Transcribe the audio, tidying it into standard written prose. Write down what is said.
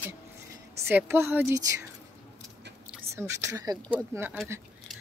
Sobie pochodzić. Jestem już trochę głodna, ale.